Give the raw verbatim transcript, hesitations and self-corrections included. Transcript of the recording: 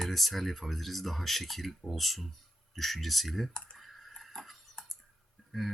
Dairesel yapabiliriz. Daha şekil olsun düşüncesiyle.